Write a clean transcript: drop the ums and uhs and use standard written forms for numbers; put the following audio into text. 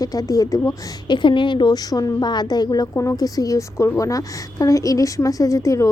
সেটা দিয়ে দেবো। এখানে রসুন বা আদা এগুলো কোনো কিছু ইউজ করব না, কারণ ইলিশ মাছে যদি